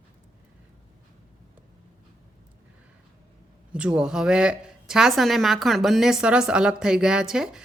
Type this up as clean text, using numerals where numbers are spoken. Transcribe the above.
જુઓ, હવે છાશ અને માખણ બંને સરસ અલગ થઈ ગયા છે.